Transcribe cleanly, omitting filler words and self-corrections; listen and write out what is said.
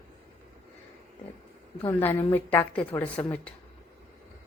त्यात 2 दाणे मीठ टाकते, थोडंसं मीठ.